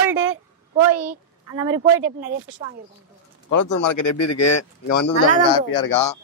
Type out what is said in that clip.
Gold, கோழி, அந்த மாதிரி கோழி டைப் நிறைய ஃபிஷ் வாங்கியிருக்கோம் ப்ரோ. கொளத்தூர் மார்க்கெட் எப்படி இருக்கு? இங்க வந்ததுல உங்களுக்கு ஹாப்பியா இருக்கா?